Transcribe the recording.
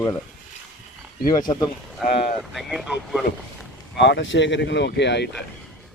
ഇരുവശത്തും തെങ്ങിൻ തോപ്പുകളും പാടശേഖരങ്ങളും ഒക്കെ ആയിട്ട്.